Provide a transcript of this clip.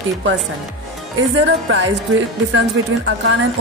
50%. Is there a price difference between Akaan and